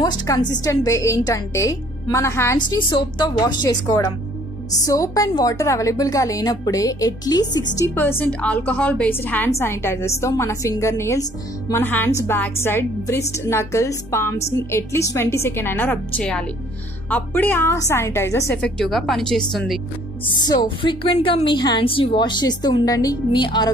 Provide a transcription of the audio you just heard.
Most consistent way ఏంటంటే మన హ్యాండ్స్ని సోప్తో wash చేసుకోవడం. Soap and water అవైలబుల్గా లేనప్పుడే at least 60% alcohol based hand శానిటైజర్స్తో మన ఫింగర్ నెయిల్స్, మన hands back side, wrist, knuckles, పామ్స్ని at least 20 second అయినా రబ్ చేయాలి. అప్పుడే ఆ శానిటైజర్స్ ఎఫెక్టివ్గా పనిచేస్తుంది. సో ఫ్రీక్వెంట్గా మీ హ్యాండ్స్ని వాష్ చేస్తూ ఉండండి. మీ ఆరోగ్య.